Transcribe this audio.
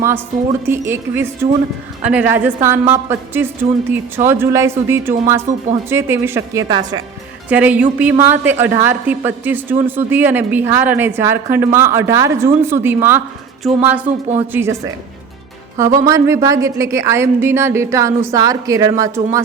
16થી 21 જૂન અને રાજસ્થાનમાં 25 જૂનથી 6 જુલાઈ સુધી ચોમાસું પહોંચે તેવી શક્યતા છે. જ્યારે યુપીમાં તે 18થી 25 જૂન સુધી અને બિહાર અને ઝારખંડમાં 18 જૂન સુધીમાં ચોમાસું પહોંચી જશે. હવામાન વિભાગ એટલે કે આઈએમડીના ડેટા અનુસાર કેરળમાં ચોમાસું.